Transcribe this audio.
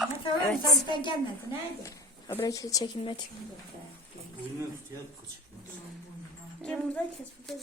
Evet. Sen gelmedin, nerede? Buraya çekilmek. Boynuna tut ya, kaçırmaz. Gel burada kes, burada.